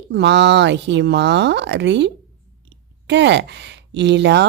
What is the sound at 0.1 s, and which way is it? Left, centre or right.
A woman's voice, right.